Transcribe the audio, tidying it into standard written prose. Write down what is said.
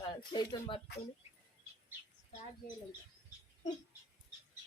చేతితో పట్టుకొని. స్టార్ట్ చేయలేము.